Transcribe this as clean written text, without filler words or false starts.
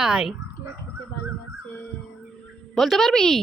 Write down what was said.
কে খেতে ভালোবাসে? বলতে পারবি?